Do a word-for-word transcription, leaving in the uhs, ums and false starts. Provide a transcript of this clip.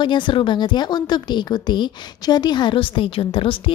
Pokoknya seru banget ya untuk diikuti, jadi harus stay tune terus di.